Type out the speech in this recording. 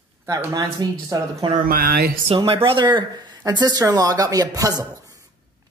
That reminds me, just out of the corner of my eye. So my brother and sister-in-law got me a puzzle.